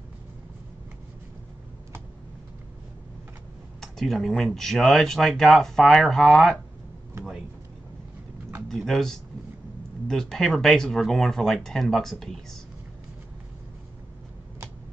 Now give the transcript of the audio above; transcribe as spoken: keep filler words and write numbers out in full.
Dude, I mean, when Judge like got fire hot, like dude, those those paper bases were going for like ten bucks a piece.